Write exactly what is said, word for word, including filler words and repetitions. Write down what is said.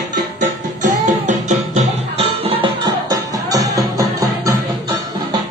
(no speech)